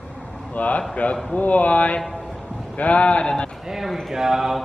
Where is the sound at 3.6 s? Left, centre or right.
Centre.